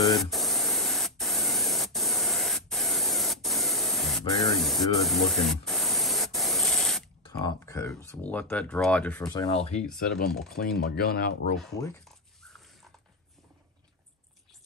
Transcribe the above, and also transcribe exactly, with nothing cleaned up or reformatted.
Very good looking top coat. So we'll let that dry just for a second. I'll heat set it and we'll clean my gun out real quick.